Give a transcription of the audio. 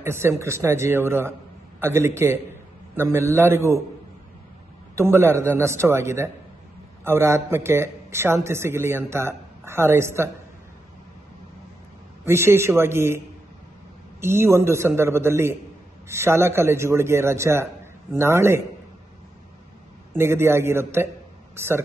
SM. ಕೃಷ್ಣಾಜಿಯವರ ಅಗಲಿಕೆ ನಮ್ಮೆಲ್ಲರಿಗೂ ತುಂಬಲಾರದ ನಷ್ಟವಾಗಿದೆ. ಅವರ ಆತ್ಮಕ್ಕೆ ಶಾಂತಿ ಸಿಗಲಿ ಅಂತ ಹಾರೈಸ್ತಾ, ವಿಶೇಷವಾಗಿ ಈ ಒಂದು ಸಂದರ್ಭದಲ್ಲಿ ಶಾಲಾ ಕಾಲೇಜುಗಳಿಗೆ ರಜಾ ನಾಳೆ ನಿಗದಿಯಾಗಿರುತ್ತೆ.